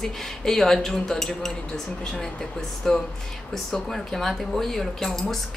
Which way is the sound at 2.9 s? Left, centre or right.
Centre.